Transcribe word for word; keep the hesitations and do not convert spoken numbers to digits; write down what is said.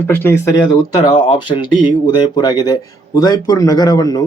ಪ್ರಶ್ನೆಗೆ ಸರಿಯಾದ ಉತ್ತರ ಆಪ್ಷನ್ ಡಿ ಉದಯಪುರ ಆಗಿದೆ. ಉದಯಪುರ್ ನಗರವನ್ನು.